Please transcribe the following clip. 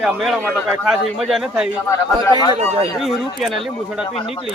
આ મેળામાં તો કઈ ખાસ એવી મજા નથી આવી. 20 રૂપિયાના લીંબુ સોડા પીને નીકળી.